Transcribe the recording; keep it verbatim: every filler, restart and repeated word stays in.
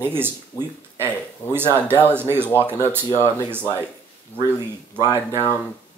Niggas, we, hey, when we was out in Dallas, niggas walking up to y'all, niggas like really riding down.